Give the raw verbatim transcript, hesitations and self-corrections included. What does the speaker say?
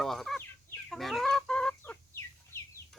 ต่อครับ แม่นี่